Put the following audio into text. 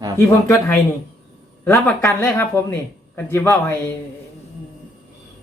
ครับ ที่ผมจดให้นี่ รับประกันเลยครับผมนี่กันจีเว้าให้